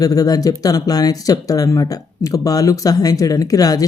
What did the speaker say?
కదా అని చెప్పి తన ప్లాన్ అయితే చెప్తాడనమాట. ఇంకా బాలుకు సహాయం చేయడానికి రాజేష్.